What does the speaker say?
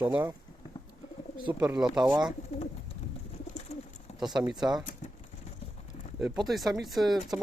Super latała ta samica. Po tej samicy, co